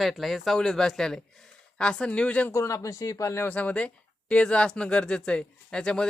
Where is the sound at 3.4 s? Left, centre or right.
Left.